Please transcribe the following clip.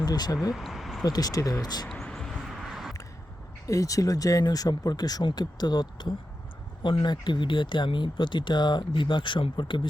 হিসাবে প্রতিষ্ঠিত হয়েছে। এই ছিল জেএনইউ সম্পর্কে সংক্ষিপ্ত তথ্য। অন্য একটি ভিডিওতে আমি প্রতিটা বিভাগ সম্পর্কে।